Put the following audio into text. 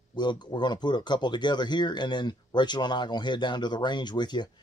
We're going to put a couple together here, and then Rachel and I are going to head down to the range with you.